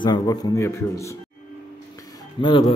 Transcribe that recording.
Bakımını yapıyoruz. Merhaba.